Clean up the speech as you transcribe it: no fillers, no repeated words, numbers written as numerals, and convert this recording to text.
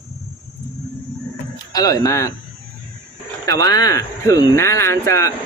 อร่อยมาก แต่ว่าถึงหน้าร้านจะ